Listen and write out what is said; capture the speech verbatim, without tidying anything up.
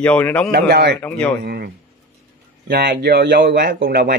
Vôi nó đóng đóng vôi. Đóng vôi. Ừ. Nhà vô vôi quá còn đâu mà.